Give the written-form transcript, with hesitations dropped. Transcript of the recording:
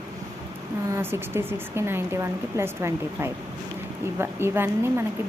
66కి 91కి plus 25. ఇవన్నీ మనకి.